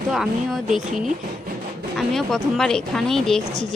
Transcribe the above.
তো আমিও দেখিনি, আমিও প্রথমবার এখানেই দেখছি।